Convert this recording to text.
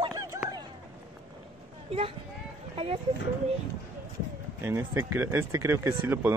Mira, allá se sube. En este creo que sí lo podemos.